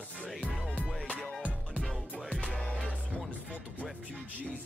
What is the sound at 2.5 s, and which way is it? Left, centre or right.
Music, left.